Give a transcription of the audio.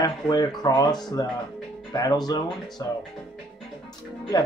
Halfway across the battle zone, so yeah.